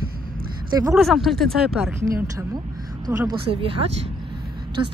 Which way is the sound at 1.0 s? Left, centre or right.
Centre.